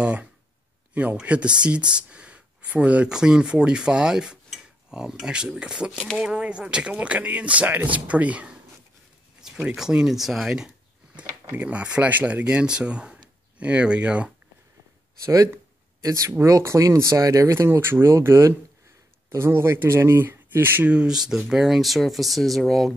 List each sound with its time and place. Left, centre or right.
0.0 s speech: centre
9.4 s a sound: centre
9.8 s speech: centre
11.5 s speech: centre
15.2 s speech: right
20.9 s speech: centre